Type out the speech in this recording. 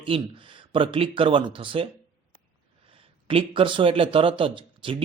In પર click કરવાનું થશે. ક્લિક કરશો એટલે તરત જ જીડી.